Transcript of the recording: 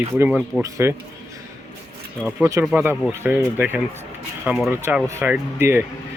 পরিমাণ পড়ছে, প্রচুর পাতা পড়ছে। দেখেন আমার চারো সাইড দিয়ে।